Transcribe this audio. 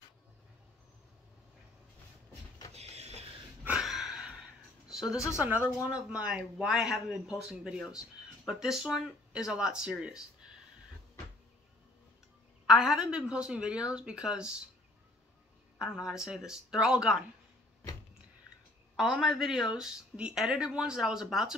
So this is another one of my why I haven't been posting videos, but this one is a lot serious. I haven't been posting videos because I don't know how to say this. They're all gone. All of my videos, the edited ones that I was about to